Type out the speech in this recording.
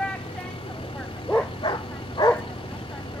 Direction. Perfect. No pressure. No pressure.